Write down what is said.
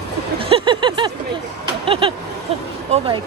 Oh my.